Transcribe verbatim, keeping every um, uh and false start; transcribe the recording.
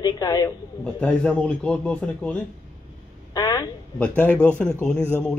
בדיקה היום. מתי זה אמור לקרות באופן עקרוני? אה? מתי באופן עקרוני זה אמור